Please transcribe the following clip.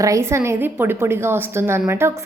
Rice అనేది పొడి పొడిగా వస్తుంది అనమాట.